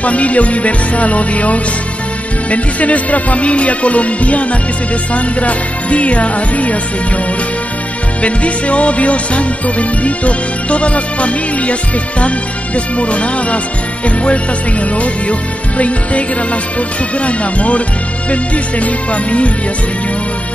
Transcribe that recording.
Familia universal, oh Dios. Bendice nuestra familia colombiana que se desangra día a día, Señor. Bendice, oh Dios santo, bendito, todas las familias que están desmoronadas, envueltas en el odio. Reintégralas por tu gran amor. Bendice mi familia, Señor.